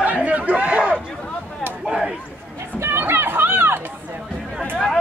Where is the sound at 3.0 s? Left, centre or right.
Right.